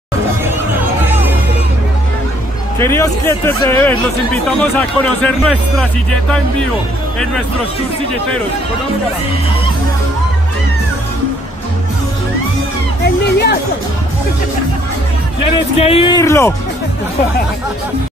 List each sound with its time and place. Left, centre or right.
2.8 s speech: centre
13.0 s music: left
15.5 s speech: centre